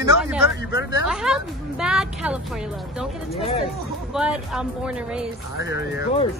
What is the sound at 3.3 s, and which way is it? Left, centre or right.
Speech, centre.